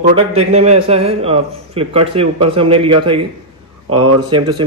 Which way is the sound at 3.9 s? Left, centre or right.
Right.